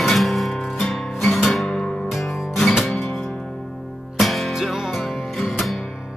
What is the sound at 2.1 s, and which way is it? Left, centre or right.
Music, centre.